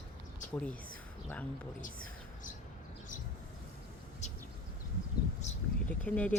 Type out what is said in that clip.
보리수, 왕보리수. 이렇게 내려.